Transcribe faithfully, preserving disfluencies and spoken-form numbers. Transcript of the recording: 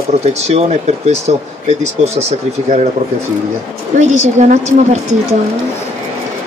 Protezione e per questo è disposto a sacrificare la propria figlia. Lui dice che è un ottimo partito.